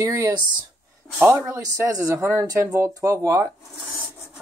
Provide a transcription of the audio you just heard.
Seirus, all it really says is 110 volt, 12 watt.